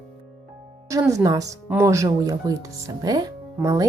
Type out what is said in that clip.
Кожен з нас може уявити себе маленьким.